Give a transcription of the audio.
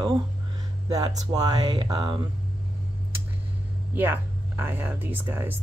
That's why, yeah, I have these guys.